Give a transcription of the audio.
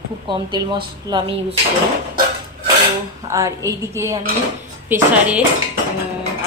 খুব কম তেল মশলা আমি ইউজ করি। তো আর এইদিকে আমি প্রেশারে।